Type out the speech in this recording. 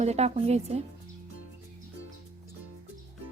टाकून घ्यायचं आहे.